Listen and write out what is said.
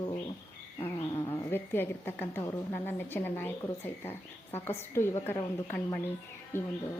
ವ್ಯಕ್ತಿಯಾಗಿರ್ತಕ್ಕಂಥವರು, ನನ್ನ ನೆಚ್ಚಿನ ನಾಯಕರು ಸಹಿತ, ಸಾಕಷ್ಟು ಯುವಕರ ಒಂದು ಕಣ್ಮಣಿ ಈ ಒಂದು.